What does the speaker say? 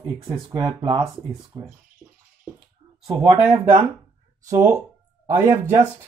X square plus a square. So what I have done, so I have just